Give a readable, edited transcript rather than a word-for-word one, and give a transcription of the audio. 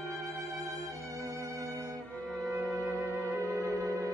(no speech)